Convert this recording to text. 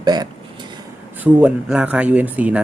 18 ส่วนราคา UNC นั้